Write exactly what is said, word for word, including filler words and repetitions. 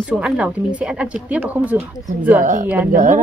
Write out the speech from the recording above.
Xuống ăn lẩu thì mình sẽ ăn, ăn trực tiếp và không rửa. Rửa Mình gỡ- mình thì nấm gỡ.